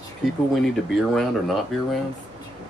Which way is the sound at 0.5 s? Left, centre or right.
Centre.